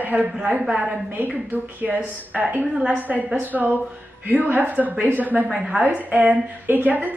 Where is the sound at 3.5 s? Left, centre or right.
Right.